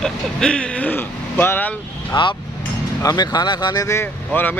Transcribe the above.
बहरहाल आप हमें खाना खाने दें और हमें।